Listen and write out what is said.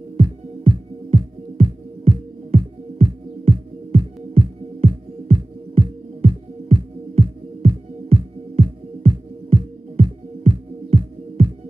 (no speech)